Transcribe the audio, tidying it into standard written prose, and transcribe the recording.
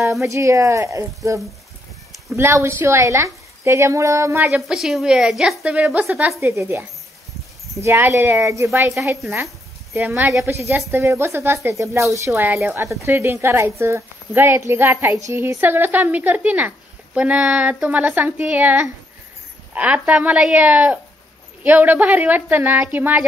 म्हणजे ब्लाऊज शिवायला, त्याच्यामुळं माझ्यापाशी जास्त वेळ बसत असते ते. त्या जे आलेल्या जे बायका आहेत ना, त्या माझ्यापाशी जास्त वेळ बसत असते ते ब्लाऊज शिवाय आल्या. आता थ्रेडिंग करायचं, गळ्यातली गाठायची, ही सगळं काम मी करते ना. पण तुम्हाला सांगते, आता मला एवढं भारी वाटतं ना की माझ्या.